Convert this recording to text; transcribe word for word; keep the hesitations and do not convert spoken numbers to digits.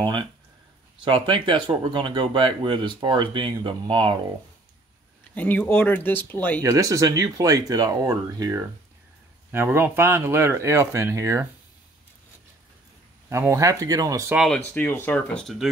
On it. So I think that's what we're gonna go back with as far as being the model. And you ordered this plate. Yeah, this is a new plate that I ordered here. Now we're gonna find the letter F in here. I'm gonna have to get on a solid steel surface to do